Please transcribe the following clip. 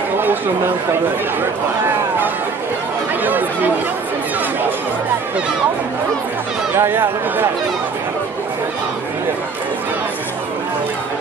Also Mount Baruch. Wow. I know it's Yeah, look at that.